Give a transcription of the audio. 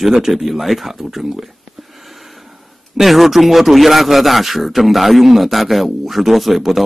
觉得这比徕卡都珍贵。那时候，中国驻伊拉克大使郑达庸呢，大概50多岁，不到。